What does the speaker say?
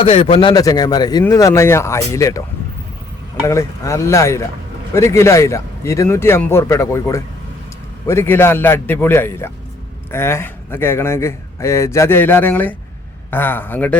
അതെ പൊന്നാന്റെ ചെങ്ങന്മാരെ, ഇന്ന് പറഞ്ഞു കഴിഞ്ഞാൽ അയില കേട്ടോ. ഉണ്ടെങ്കിൽ നല്ല അയില, 1 കിലോ അയില 280 ഉറുപ്പ്യ കോഴിക്കോട്. 1 കിലോ നല്ല അടിപൊളി അയില. എന്നാ കേൾക്കണ ജാതി അയില ഞങ്ങൾ. ആ അങ്ങോട്ട്.